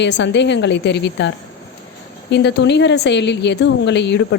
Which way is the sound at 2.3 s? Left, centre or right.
Left.